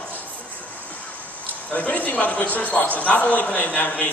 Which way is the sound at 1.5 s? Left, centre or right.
Left.